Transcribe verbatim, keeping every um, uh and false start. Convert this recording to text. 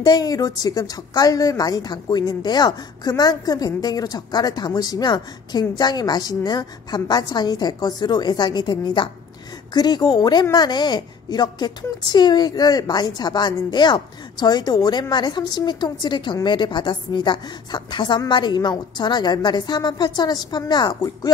밴댕이로 지금 젓갈을 많이 담고 있는데요. 그만큼 밴댕이로 젓갈을 담으시면 굉장히 맛있는 반반찬이 될 것으로 예상이 됩니다. 그리고 오랜만에 이렇게 통치를 많이 잡아왔는데요. 저희도 오랜만에 삼십 미 통치를 경매를 받았습니다. 다섯 마리 이만 오천 원, 열 마리 사만 팔천 원씩 판매하고 있고요.